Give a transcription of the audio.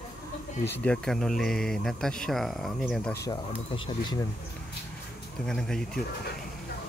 Disediakan oleh Natasha. Ni Natasha. Natasha di sini. Tengah dengan YouTube.